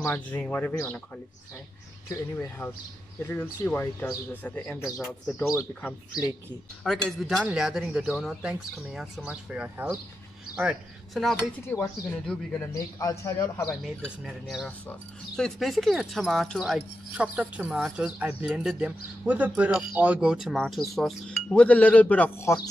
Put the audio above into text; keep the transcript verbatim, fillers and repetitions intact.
Margarine, whatever you wanna call it, okay, to anyway help. It will see why it does this at the end result. The dough will become flaky. Alright guys, we're done lathering the dough now. Thanks Kamea so much for your help. Alright, so now basically what we're gonna do, we're gonna make, I'll tell you all how I made this marinara sauce. So it's basically a tomato. I chopped up tomatoes, I blended them with a bit of all-go tomato sauce, with a little bit of hot